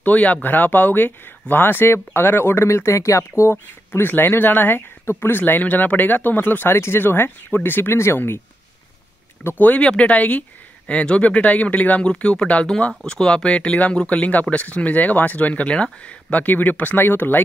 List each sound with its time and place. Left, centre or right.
0.0 s speech: left
4.3 s speech: left
5.5 s speech: left
6.8 s speech: left
9.6 s speech: left